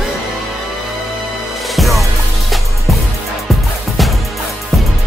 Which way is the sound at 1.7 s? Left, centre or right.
Centre.